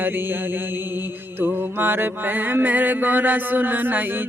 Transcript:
তোমার প্রেমের গরাসুল নাই।